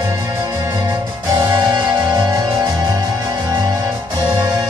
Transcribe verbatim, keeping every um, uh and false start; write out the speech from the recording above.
(no speech)